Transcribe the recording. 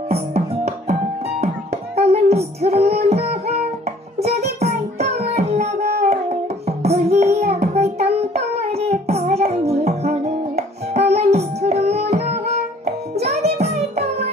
আমার নিঠুর মনোহর যদি পাই তোমার লগর, খুলিয়া কইতাম তোমারে পরাণের খবর। আমার নিঠুর মনোহর যদি পাই তোমার।